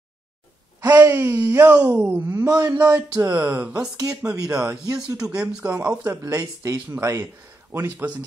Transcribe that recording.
Hey, yo, moin Leute, was geht mal wieder? Hier ist YouTube Gamescom auf der PlayStation 3 und ich präsentiere